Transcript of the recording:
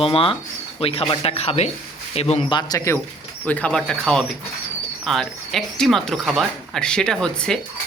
মা ওই খাবারটা খাবে এবং বাচ্চাকেও ওই খাবারটা খাওয়াবে। আর একটি মাত্র খাবার, আর সেটা হচ্ছে